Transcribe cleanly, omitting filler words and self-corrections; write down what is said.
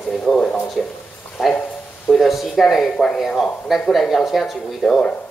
一个好的方式。来，为了时间的关系吼，咱过来邀请一位就好啦。